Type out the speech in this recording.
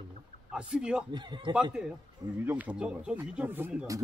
아, 3요? 빡대예요. 위정 전문가. 전 위정 전문가.